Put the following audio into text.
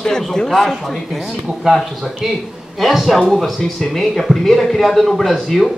Temos um cacho ali, tem 5 cachos aqui. Essa é a uva sem semente, a primeira criada no Brasil.